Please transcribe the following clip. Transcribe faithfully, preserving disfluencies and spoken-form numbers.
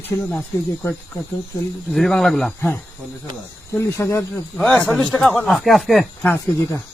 ছিল না, আজকে যে কত কত চল্লিশ জুড়ি বাংলা গুলা। হ্যাঁ, চল্লিশ হাজার। চল্লিশ টাকা। আজকে আজকে। হ্যাঁ, আজকে যেটা।